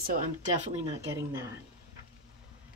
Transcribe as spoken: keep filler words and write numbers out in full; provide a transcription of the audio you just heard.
So I'm definitely not getting that.